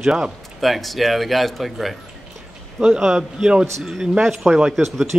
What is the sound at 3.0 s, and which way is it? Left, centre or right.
Speech, centre.